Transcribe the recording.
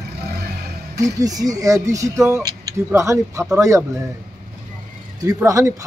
TTC ADC to Tripura hani phataro ya bole. Tripura hani.